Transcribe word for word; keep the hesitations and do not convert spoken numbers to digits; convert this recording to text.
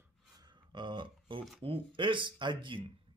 У С один.